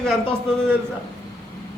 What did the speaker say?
ఎంత వస్తుందో తెలుసా?